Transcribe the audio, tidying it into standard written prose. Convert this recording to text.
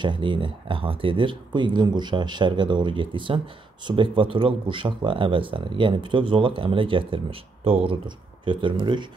Yükəkliyini əhatə edir. Bu iqlim qurşağı şərqə doğru getdikcə subekvatorial qurşaqla əvəzlənir. Yəni bütöv zolaq əmələ gətirmir. Doğrudur. Götürmürük.